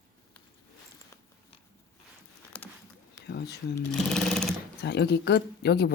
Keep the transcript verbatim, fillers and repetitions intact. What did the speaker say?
표준. 자, 여기 끝, 여기.